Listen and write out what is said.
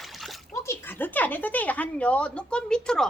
고기 가득히 안 해도 돼요. 한 요 눈곱 밑으로.